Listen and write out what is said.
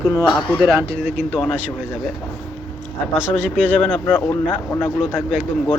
কোনো আপুদের আন্টিদের কিন্তু অনায়াসে হয়ে যাবে। আর পাশাপাশি পেয়ে যাবেন আপনারা ওড়না, ওড়নাগুলো থাকবে একদম।